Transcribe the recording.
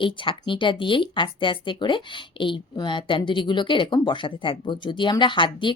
এই ছাঁকনিটা দিয়েই আস্তে আস্তে করে এই তন্দুরিগুলোকে এরকম বসাতে থাকবো। যদি আমরা হাত দিয়ে